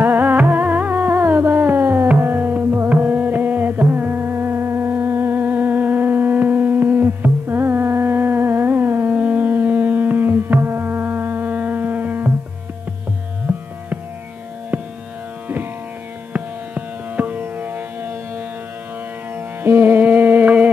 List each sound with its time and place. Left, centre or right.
0.0 s music: right
1.1 s a sound: right
1.5 s a sound: right
2.2 s carnatic music: right
9.1 s music: right
13.5 s music: right
16.3 s music: right